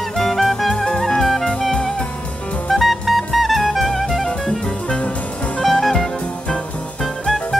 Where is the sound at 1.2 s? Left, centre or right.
Centre.